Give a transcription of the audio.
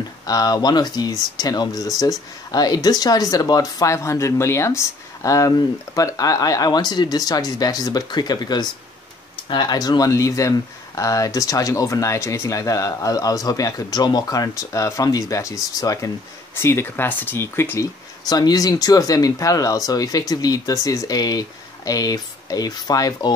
One of these 10 ohm resistors. It discharges at about 500 milliamps, but I wanted to discharge these batteries a bit quicker because I didn't want to leave them discharging overnight or anything like that. I was hoping I could draw more current from these batteries so I can see the capacity quickly. So I'm using two of them in parallel. So effectively this is a 5 ohm.